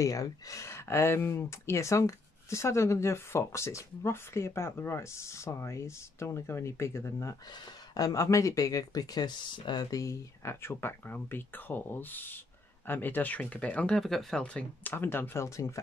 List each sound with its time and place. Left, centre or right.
0.0 s speech: left
7.5 s speech: left
9.9 s speech: left; by 14.0 s centre
14.0 s speech: centre
14.4 s speech: centre
14.9 s speech: left